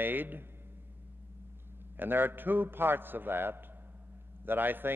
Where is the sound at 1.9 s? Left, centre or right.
Right.